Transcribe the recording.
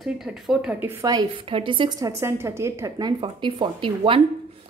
34, 35, 36, 37, 38, 39, 40, 41.